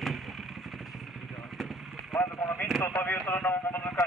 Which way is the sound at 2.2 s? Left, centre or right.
Left.